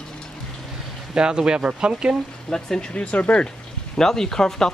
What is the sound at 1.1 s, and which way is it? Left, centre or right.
Speech, right.